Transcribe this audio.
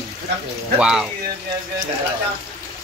Wow.